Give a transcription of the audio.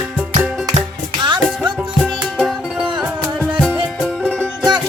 আছো তুমি আমার।